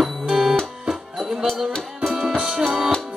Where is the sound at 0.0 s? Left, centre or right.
Centre.